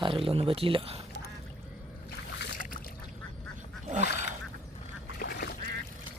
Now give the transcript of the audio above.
സാരമില്ല, ഒന്നും പറ്റിയില്ല.